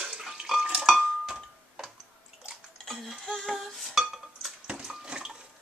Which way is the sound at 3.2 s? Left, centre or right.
Centre.